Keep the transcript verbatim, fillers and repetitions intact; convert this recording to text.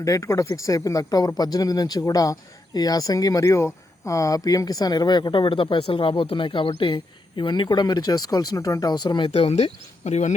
Date కూడా fix అయిపోయింది. October పద్దెనిమిది నుంచి కూడా ఈ యాసంగి మరియు పిఎం కిసాన్ ఇరవై ఒకటో విడత పైసలు రాబోతున్నాయి. కాబట్టి ఇవన్నీ కూడా మీరు చేసుకోవాల్సినటువంటి అవసరం అయితే ఉంది. మరి ఇవన్నీ.